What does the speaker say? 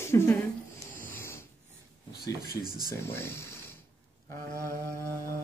We'll see if she's the same way.